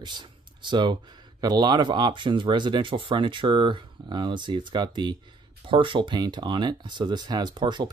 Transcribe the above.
So got a lot of options, residential furniture. Let's see, it's got the partial paint on it. So this has partial